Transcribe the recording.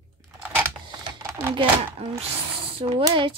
I'm gonna switch.